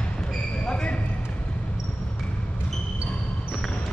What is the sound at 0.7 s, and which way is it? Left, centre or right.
Basketball bounce, left.